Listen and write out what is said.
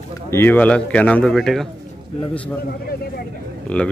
ये वाला क्या नाम था बेटे का? लविश वर्मा।